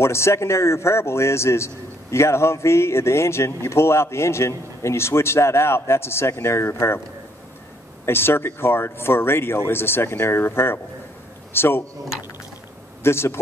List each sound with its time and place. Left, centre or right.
0.0 s a man's voice: left
8.0 s a man's voice: left
13.0 s a man's voice: left